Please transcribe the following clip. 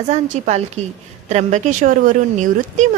महाराजांची पालखी त्र्यंबकेश्वरवरून निवृत्ती.